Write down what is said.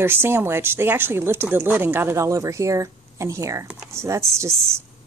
Their sandwich, they actually lifted the lid and got it all over here and here. So that's just